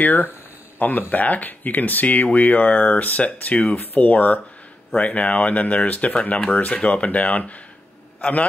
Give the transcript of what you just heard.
Here on the back, you can see we are set to 4 right now, and then there's different numbers that go up and down. I'm not